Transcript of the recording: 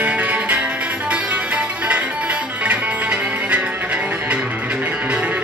(no speech)